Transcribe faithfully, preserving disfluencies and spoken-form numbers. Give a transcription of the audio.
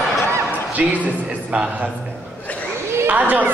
Jesus is my husband. I don't.